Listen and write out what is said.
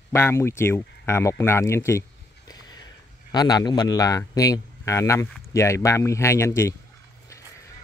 30 triệu một nền nha anh chị. Đó, nền của mình là ngang 5 dài 32 nha anh chị.